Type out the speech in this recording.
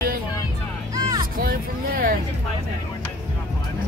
You just claim from there.